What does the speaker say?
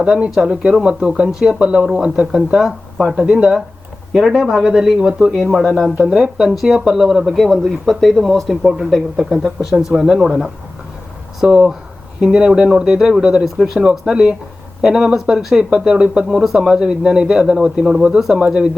ಬಾದಾಮಿ ಚಾಲುಕ್ಯರು ಮತ್ತು ಕಂಚಿಯ ಪಲ್ಲವರು ಅಂತಕ್ಕಂಥ ಪಾಠದಿಂದ ಎರಡನೇ ಭಾಗದಲ್ಲಿ ಇವತ್ತು ಏನು ಮಾಡೋಣ ಅಂತಂದರೆ, ಕಂಚಿಯ ಪಲ್ಲವರ ಬಗ್ಗೆ ಒಂದು 25 ಮೋಸ್ಟ್ ಇಂಪಾರ್ಟೆಂಟ್ ಆಗಿರ್ತಕ್ಕಂಥ ಕ್ವಶನ್ಸ್ಗಳನ್ನು ನೋಡೋಣ. ಸೊ ಹಿಂದಿನ ವಿಡಿಯೋ ನೋಡದೇ ಇದ್ದರೆ ವಿಡಿಯೋದ ಡಿಸ್ಕ್ರಿಪ್ಷನ್ ಬಾಕ್ಸ್ನಲ್ಲಿ NMMS ಪರೀಕ್ಷೆ 22-23 ಸಮಾಜ ವಿಜ್ಞಾನ ಇದೆ, ಅದನ್ನು ಒತ್ತಿ ನೋಡ್ಬೋದು. ಸಮಾಜ ವಿಜ್ಞಾನ.